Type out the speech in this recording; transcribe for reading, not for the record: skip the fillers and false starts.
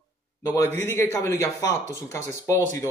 Dopo le critiche che Capello gli ha fatto sul caso Esposito.